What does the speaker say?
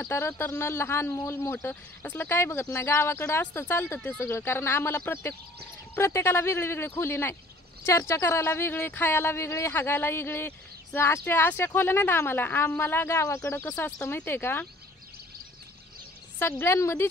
म्हातारं तरणं, लहान मूल मोठं असलं काय बघत नाही. गावाकडं असतं चालतं ते सगळं, कारण आम्हाला प्रत्येकाला वेगळी वेगळी खोली नाही, चर्चा करायला वेगळी, खायला वेगळी, हागायला वेगळी, अशा अशा खोल्या नाहीत आम्हाला. आम्हाला गावाकडं कसं असतं माहिती आहे का, सगळ्यांमध्ये.